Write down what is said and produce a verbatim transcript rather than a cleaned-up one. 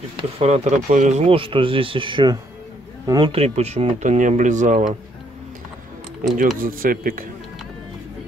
Перфоратора повезло, что здесь еще внутри почему-то не облизало. Идет зацепик.